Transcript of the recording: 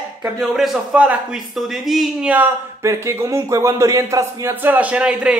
Che abbiamo preso a fare l'acquisto di Vigna, perché comunque quando rientra Spinazzola ce n'hai tre.